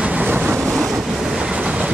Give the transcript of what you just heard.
(no speech)